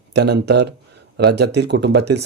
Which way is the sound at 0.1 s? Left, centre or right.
Right.